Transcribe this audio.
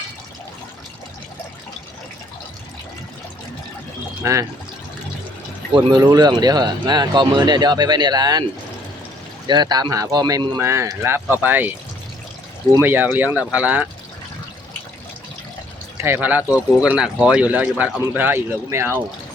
มา พูดไม่รู้เรื่อง เดี๋ยวเหอะ มา กอมือเนี่ย เดี๋ยวเอาไปไว้ในร้าน เดี๋ยวตามหาพ่อแม่มึงมารับเอาไป กูไม่อยากเลี้ยงแล้วภาระ แค่ภาระตัวกูก็หนักพออยู่แล้ว จะเอามึงภาระอีกเหรอ กูไม่เอา